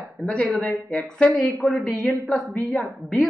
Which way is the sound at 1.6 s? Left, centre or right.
Centre.